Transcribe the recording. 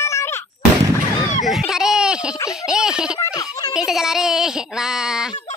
उठा रे, ए, फिर से जला रे, वाह।